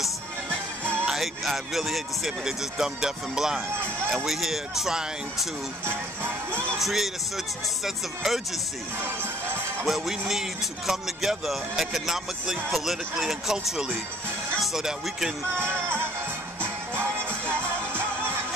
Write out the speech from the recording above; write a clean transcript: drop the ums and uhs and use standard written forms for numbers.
I really hate to say it, but they're just dumb, deaf, and blind. And we're here trying to create a certain sense of urgency where we need to come together economically, politically, and culturally so that we can.